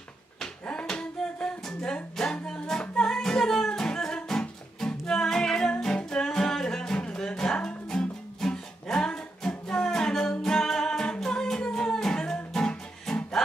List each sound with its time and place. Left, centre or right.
0.7 s music: left